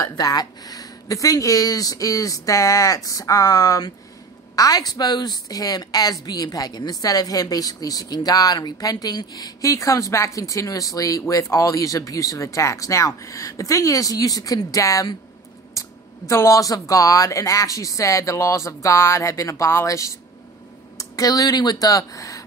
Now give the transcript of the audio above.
That. The thing is that I exposed him as being pagan. Instead of him basically seeking God and repenting, he comes back continuously with all these abusive attacks. Now, the thing is, he used to condemn the laws of God and actually said the laws of God have been abolished, colluding with the